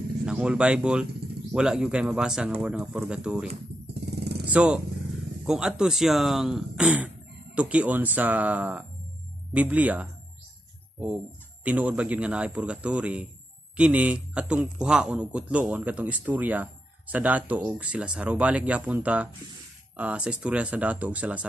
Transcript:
Ng whole Bible, wala gyud kay mabasa nga word nga purgatory. So kung ato siyang tukion sa Biblia o tinuod ba gyud nga naay purgatory, kini atong kuhaon og kutloon katong istorya sa dato og si Lazaro. Balik gyapon ta sa istorya sa dato og si Lazaro.